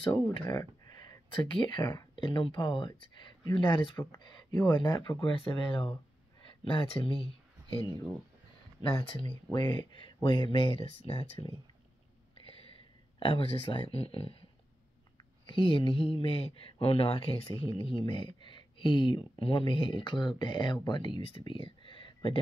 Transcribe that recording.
Sold her to get her in them parts. You are not progressive at all. Not to me, anywho. Not to me. Where it matters. Not to me. I was just like, mm-mm. He in the He-Man. Well, no, I can't say he in the He-Man. He woman hitting club that Al Bundy used to be in. But